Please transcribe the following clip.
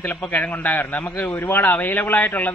ചിലപ്പോൾ കിഴങ്ങുണ്ടാകാറുണ്ട്. നമുക്ക് ഒരുപാട് അവൈലബിൾ ആയിട്ടുള്ളത്.